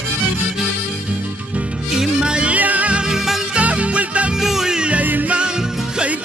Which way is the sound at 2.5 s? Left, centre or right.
Right.